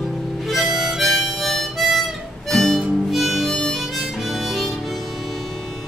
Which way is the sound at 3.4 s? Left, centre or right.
Centre.